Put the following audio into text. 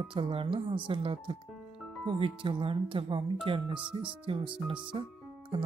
Notalarını hazırladık. Bu videoların devamı gelmesi istiyorsanız.